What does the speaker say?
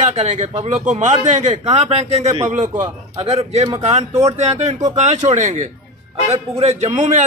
क्या करेंगे? पब्लिक को मार देंगे? कहाँ फेंकेंगे पब्लिक को? अगर ये मकान तोड़ते हैं तो इनको कहाँ छोड़ेंगे? अगर पूरे जम्मू में।